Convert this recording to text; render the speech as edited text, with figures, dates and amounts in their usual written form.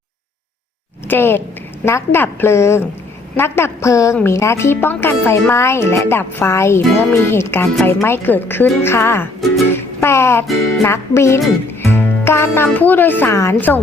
7. นักดับเพลิง นักดับเพลิงมีหน้าที่ป้องกันไฟไหม้และดับไฟเมื่อมีเหตุการณ์ไฟไหม้เกิดขึ้นค่ะ 8. นักบิน การนำผู้โดยสารส่ง